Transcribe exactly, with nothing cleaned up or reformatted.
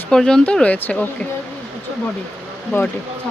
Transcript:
পর্যন্ত রয়েছে। ওকে। হচ্ছে বডি। বডি।